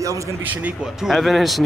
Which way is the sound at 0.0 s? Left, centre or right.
Right.